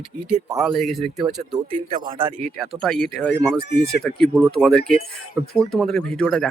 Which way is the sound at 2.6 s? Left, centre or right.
Centre.